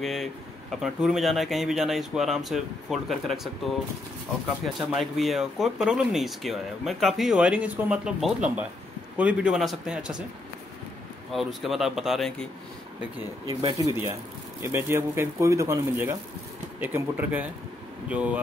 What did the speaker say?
अपना टूर में जाना है, कहीं भी जाना है, इसको आराम से फोल्ड करके रख सकते हो। और काफ़ी अच्छा माइक भी है और कोई प्रॉब्लम नहीं इसके है। मैं काफ़ी वायरिंग इसको मतलब बहुत लंबा है, कोई भी वीडियो बना सकते हैं अच्छा से। और उसके बाद आप बता रहे हैं कि देखिए एक बैटरी भी दिया है, ये बैटरी आपको कहीं कोई भी दुकान में मिल जाएगा। एक कंप्यूटर का है जो।